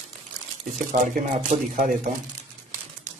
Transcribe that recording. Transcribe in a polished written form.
इसे काट के मैं आपको दिखा देता हूँ।